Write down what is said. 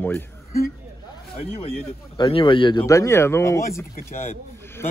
А Нива едет. А Нива едет. Да не, ну... А УАЗики качает.